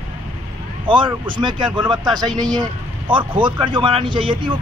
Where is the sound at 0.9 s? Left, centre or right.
Centre.